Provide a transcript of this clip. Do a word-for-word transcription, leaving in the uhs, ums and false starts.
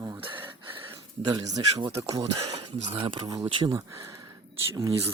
От. Далі знайшов отаку от, не знаю, про величину. Чи мені.